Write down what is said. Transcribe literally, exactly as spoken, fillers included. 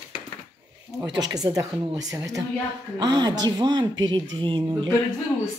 Ой, трошки задохнулась в этом. Ну, я открыла. А, диван передвинули. Передвинули.